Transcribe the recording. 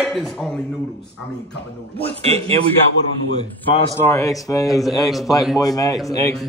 It's only noodles. I mean, cup of noodles. And we got what on the way? 5-star X Phase, X Black Boy Max, X.